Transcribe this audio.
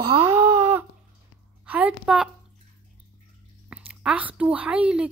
Oha! Haltbar. Ach du Heilige.